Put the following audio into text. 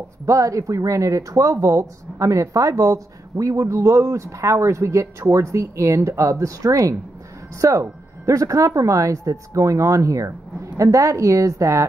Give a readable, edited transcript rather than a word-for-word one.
But if we ran it at 12 volts, I mean at 5 volts, we would lose power as we get towards the end of the string. So there's a compromise that's going on here, and that is that